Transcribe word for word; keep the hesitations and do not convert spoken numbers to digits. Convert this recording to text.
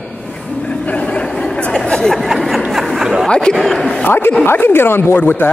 I can, I can, I can get on board with that.